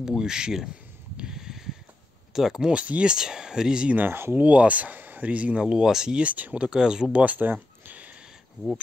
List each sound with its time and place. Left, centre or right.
0.0 s speech: centre
1.3 s a sound: centre
2.3 s speech: centre
2.7 s speech: right
3.1 s speech: centre
4.1 s speech: right
4.4 s speech: right
5.6 s speech: centre
6.1 s speech: right
6.6 s speech: right
7.1 s speech: right
7.3 s a sound: right